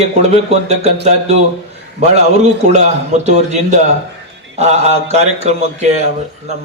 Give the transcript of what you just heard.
ಕೊಡಬೇಕು ಅಂತಕ್ಕಂಥದ್ದು ಬಹಳ ಅವ್ರಿಗೂ ಕೂಡ ಮುತುವರ್ಜಿಯಿಂದ ಆ ಕಾರ್ಯಕ್ರಮಕ್ಕೆ ನಮ್ಮ.